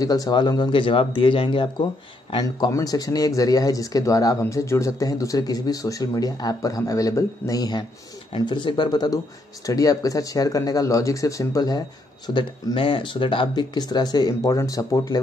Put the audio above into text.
सवाल होंगे उनके जवाब दिए जाएंगे आपको। And comment section ही एक जरिया है जिसके द्वारा आप हमसे जुड़ सकते हैं, दूसरे किसी भी social media app पर हम अवेलेबल नहीं हैं। एंड फिर से एक बार बता दूं, स्टडी आपके साथ शेयर करने का लॉजिक सिर्फ सिंपल है, सो that आप भी किस तरह से important support level.